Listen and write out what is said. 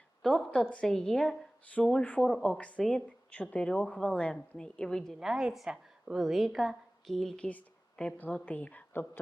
Тобто це є сульфур-оксид чотирьохвалентний і виділяється велика кількість теплоти. Тобто